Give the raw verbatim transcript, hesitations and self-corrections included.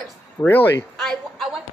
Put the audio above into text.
Really? I, I went.